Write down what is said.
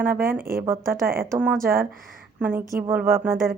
জানাবেন। এই ভর্তাটা এত মজার, মানে কি বলবো আপনাদের।